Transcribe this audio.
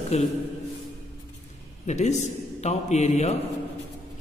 Circle, that is top area.